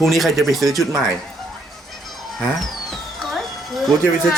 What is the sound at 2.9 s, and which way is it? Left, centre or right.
Music, centre.